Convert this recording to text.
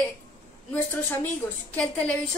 Nuestros amigos, que el televisor.